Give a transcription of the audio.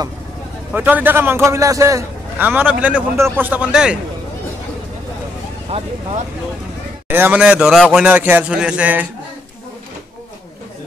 হয়তো ডেকা মাংস বিলাই আছে, আমাৰো বিলানী সুন্দৰ উপস্থাপন দেই। এয়া মানে দৰা কইনাৰ খেল চলি আছে।